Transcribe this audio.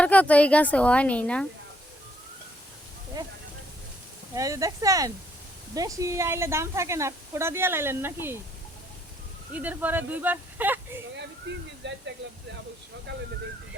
তো এই গাছে হয় নাই না। এই যে দেখছেন, বেশি আইলে দাম থাকে না, খোড়া দিয়া লাইলেন নাকি ঈদের পরে দুইবার। আমি 3 দিন যাই দেখলাম যে আবার সকালে।